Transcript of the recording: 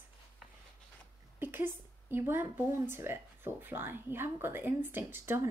Because you weren't born to it, thought Fly. You haven't got the instinct to dominate.